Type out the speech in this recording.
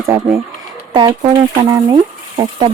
যাবে। তারপর এখানে আমি একটা।